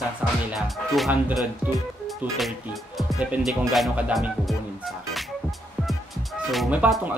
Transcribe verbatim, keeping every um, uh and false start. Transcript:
Sa kanila, two hundred to two thirty. Depende kung gaano kadaming kukunin sa akin. So, may patong.